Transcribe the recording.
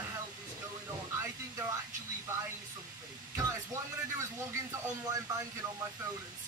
Hell is going on? I think they're actually buying something. Guys, what I'm gonna do is log into online banking on my phone and